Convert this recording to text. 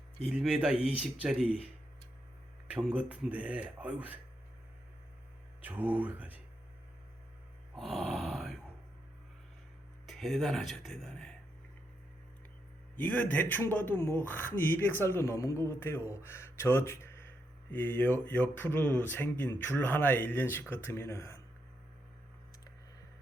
1m 20짜리 병 같은데, 아이고, 저기까지. 아이고, 대단하죠, 대단해. 이거 대충 봐도 뭐 한 200살도 넘은 것 같아요. 저 옆으로 생긴 줄 하나에 1년씩 같으면은.